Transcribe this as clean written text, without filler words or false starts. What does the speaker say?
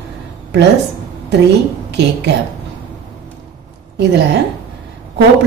Plus 3 k cap. இதில்.